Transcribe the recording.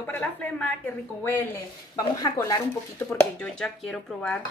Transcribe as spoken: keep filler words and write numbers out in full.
Para la flema, qué rico huele. Vamos a colar un poquito porque yo ya quiero probar.